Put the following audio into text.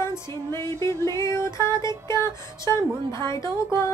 前離別了他的家，將門牌倒掛。